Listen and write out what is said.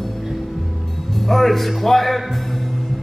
All right, it's quiet.